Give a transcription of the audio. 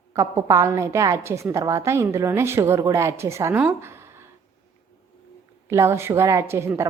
Cup పాలను అయితే add చేసిన తర్వాత ఇందులోనే షుగర్ కూడా యాడ్ చేశాను. ఇలాగ షుగర్ యాడ్ చేసిన తర్వాత.